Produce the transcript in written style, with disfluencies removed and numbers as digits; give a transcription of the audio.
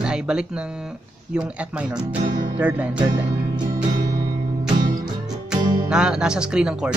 Ay balik ng yung F minor. Third line, third line. Nasa screen ng chord.